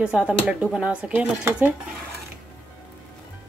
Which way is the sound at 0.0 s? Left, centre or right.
Centre.